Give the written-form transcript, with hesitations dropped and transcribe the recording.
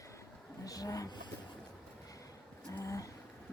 Że.